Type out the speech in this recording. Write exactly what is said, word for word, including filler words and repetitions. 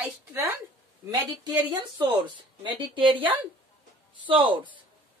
Eastern Mediterranean shores, Mediterranean shores.